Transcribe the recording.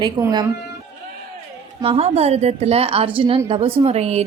கிடைக்குங்க. மகாபாரதத்தில் அர்ஜுனன் தபசு மரம் ஏறி.